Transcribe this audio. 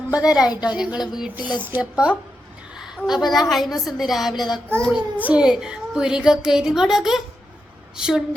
9:30 ഞങ്ങൾ വീട്ടിലെത്തിയപ്പോ. അപ്പൊ അതാ ഹൈനസ് ഇന്ന് രാവിലെ അതാ കുളിച്ച് പുരികൊക്കെ ഇങ്ങോട്ടൊക്കെ. ശുണ്ട.